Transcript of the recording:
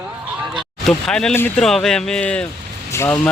તો ફાઇનલી મિત્રો, હવે અમે વાવમાં.